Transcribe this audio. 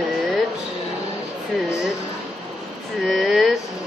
子，子，子。